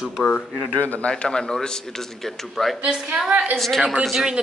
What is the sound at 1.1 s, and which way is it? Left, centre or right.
Speech, left.